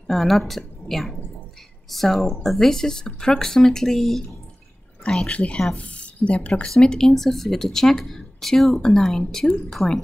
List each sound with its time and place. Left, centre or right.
0.0 s a woman's voice: centre
5.0 s speech: centre
5.9 s speech: left
6.7 s speech: centre